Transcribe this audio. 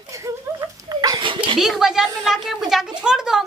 Big बाजार में लाके हमको जाके छोड़ दो।